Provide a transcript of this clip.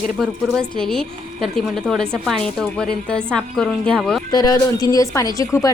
वगैरे भरपूर बसलेली, तर ती म्हटलं थोडंसं पाणी तोपर्यंत साफ करून घ्यावं. तर 2-3 दिवस पाण्याची खूप.